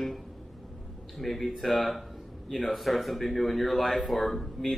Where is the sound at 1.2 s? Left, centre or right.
Centre.